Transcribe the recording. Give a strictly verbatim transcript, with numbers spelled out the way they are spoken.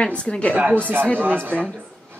Brent's gonna get a horse's head in his bed.